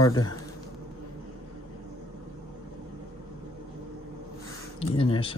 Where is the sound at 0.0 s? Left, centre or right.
Centre.